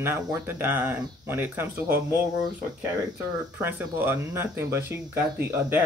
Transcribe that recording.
Not worth a dime when it comes to her morals or character, principle, or nothing. But she got the audacity.